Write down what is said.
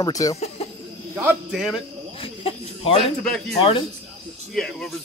Number 2. God damn it. Pardon? Back to back years. Pardon? Yeah, whoever's.